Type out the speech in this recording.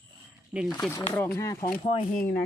เด่น 7 รอง 5 ของพ่อเฮงนะ